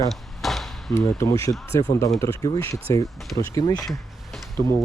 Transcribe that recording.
Тому що цей фундамент трошки вище, цей трошки нижче, тому.